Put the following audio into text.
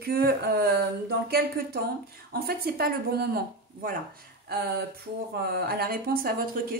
Que dans quelques temps, en fait, c'est pas le bon moment, voilà, à la réponse à votre question.